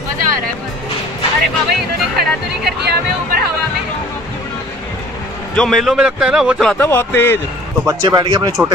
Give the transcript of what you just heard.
मजा आ रहा है पर। अरे बाबा, इन्होंने खड़ा तो नहीं कर दिया हमें ऊपर हवा में। जो मेलों में लगता है ना वो चलाता है बहुत तेज। तो बच्चे बैठ गए अपने छोटे।